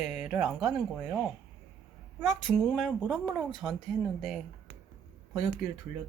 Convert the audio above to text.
안 가는 거예요. 막 중국말 뭐라 뭐라고 저한테 했는데 번역기를 돌려도.